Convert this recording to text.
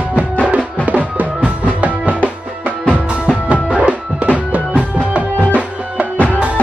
(no speech)